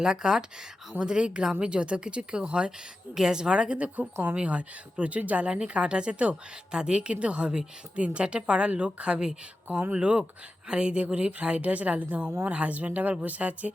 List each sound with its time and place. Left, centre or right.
0.0 s a woman's voice: centre
3.2 s a woman's voice: centre; by 5.5 s right
5.5 s a woman's voice: right